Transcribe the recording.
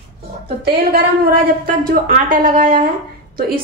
तो तेल गरम हो रहा है जब तक जो आटा लगाया है तो इस।